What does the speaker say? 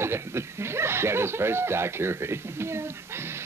Get his first daiquiri. Yeah.